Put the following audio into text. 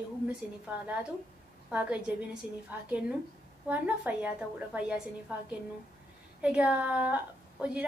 Humna isiniif haa laatu, Waaqa jabina isiniif haa kennu, waan fayyaa ta'uudha fayyaa isiniif haa kennu. Egaa hojii.